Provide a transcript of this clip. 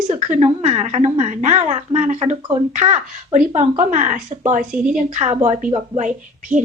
สุดคือน้องหมานะคะ น้องหมาน่ารักมากนะคะ ทุกคนค่ะ วันนี้ปองก็มา spoil ซีรีส์เรื่องคาวบอยบีบอปไว้เพียง